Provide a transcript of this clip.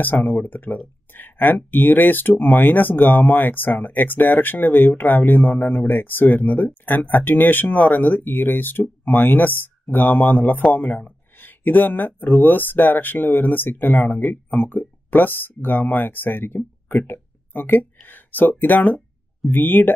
ആണ് കൊടുത്തിട്ടുള്ളത്. And e raise to minus gamma x ആണ്. എക്സ് ഡയറക്ഷനിലെ വേവ് ട്രാവൽ ചെയ്യുന്നതുകൊണ്ടാണ് ഇവിടെ എക്സ് വരുന്നത്. ആൻഡ് അറ്റന്യൂവേഷൻ എന്ന് പറയുന്നത് e raise to minus gamma എന്നുള്ള ഫോമിലാണ്. ഇത് തന്നെ റിവേഴ്സ് ഡയറക്ഷനിൽ വരുന്ന സിഗ്നൽ ആണെങ്കിൽ നമുക്ക് plus gamma X ആയിരിക്കും കിട്ടുക. ഓക്കെ, സോ ഇതാണ് വി.